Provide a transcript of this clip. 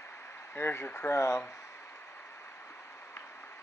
Here's your crown.